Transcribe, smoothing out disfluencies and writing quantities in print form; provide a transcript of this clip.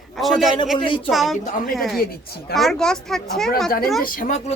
আসলে না বললেই চলে, কিন্তু আমরা এটা দিয়ে দিচ্ছি। পার গজ থাকছে আপনারা জানেন যে শ্যামাগুলো।